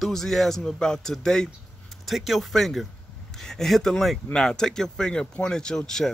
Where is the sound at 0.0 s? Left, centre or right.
Centre.